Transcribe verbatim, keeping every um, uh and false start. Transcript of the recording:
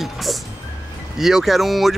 E eu quero um Old.